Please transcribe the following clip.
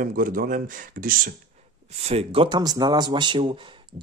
Gordonem, gdyż w Gotham znalazła się